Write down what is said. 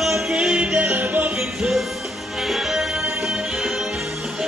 Granddaddy walking.